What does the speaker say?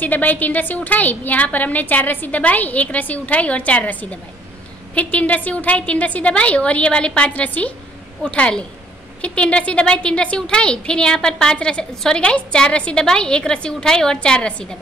दबाई, 3 रस्सी उठाई, यहाँ पर हमने 4 रस्सी दबाई, 1 रस्सी उठाई और 4 रस्सी दबाई, फिर 3 रस्सी उठाई, 3 रस्सी दबाई और ये वाली 5 रस्सी उठा ली, फिर 3 रस्सी दबाई, 3 रस्सी उठाई, फिर यहाँ पर 5 रस्सी, सॉरी गाइस 4 रस्सी दबाई, 1 रस्सी उठाई और 4 रस्सी दबाई।